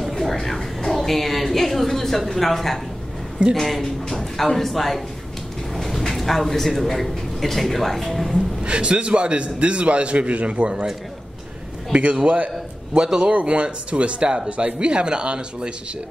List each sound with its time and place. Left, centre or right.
0.2 s a woman's voice: centre
5.8 s a sound: centre
6.9 s a man's voice: centre
8.6 s a man's voice: right
11.9 s speech: right
13.0 s speech: right
13.3 s a man's voice: right